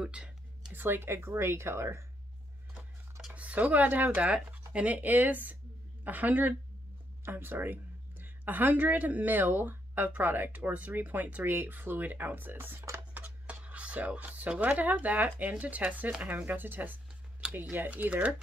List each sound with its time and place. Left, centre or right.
0.0 s a sound: centre
0.7 s speech: right
3.3 s speech: right